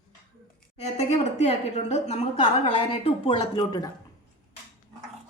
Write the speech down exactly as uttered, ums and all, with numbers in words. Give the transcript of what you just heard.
ഏത്തയ്ക്ക വൃത്തിയാക്കിയിട്ടുണ്ട്. നമുക്ക് കറ കളയാനായിട്ട് ഉപ്പ് വെള്ളത്തിലോട്ടിടാം.